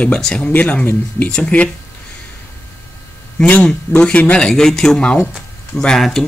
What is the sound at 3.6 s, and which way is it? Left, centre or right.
Speech, centre.